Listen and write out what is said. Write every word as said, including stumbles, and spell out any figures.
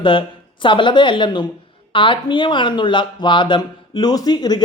ചപലതയല്ലെന്നും ആത്മീയമാണെന്നുള്ള വാദം ലൂസി.